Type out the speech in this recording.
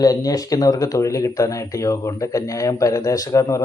അന്വേഷിക്കുന്നവർക്ക് തൊഴിൽ കിട്ടാനായിട്ട് യോഗമുണ്ട്. കന്യായം പരദേശക എന്ന് പറയുന്ന.